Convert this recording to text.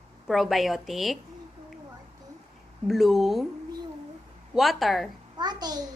Probiotic. Blue. Water. Water.